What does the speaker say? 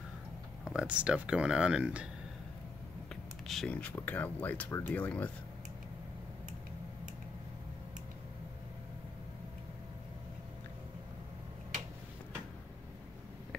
All that stuff going on, and change what kind of lights we're dealing with.